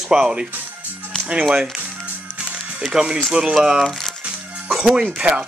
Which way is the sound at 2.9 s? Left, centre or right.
Centre.